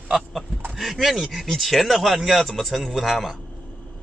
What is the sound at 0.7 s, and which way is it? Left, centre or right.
Speech, centre.